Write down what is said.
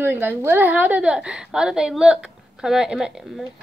Doing, guys? How did they look? Am I?